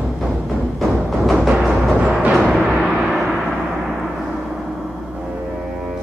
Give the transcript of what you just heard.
(no speech)